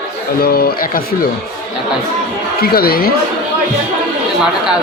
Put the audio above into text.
হলো একা ছিল? একাই ছিল। কি করে ইনি? মাঠে কাজ।